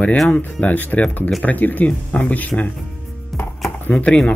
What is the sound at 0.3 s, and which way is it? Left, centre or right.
Speech, left.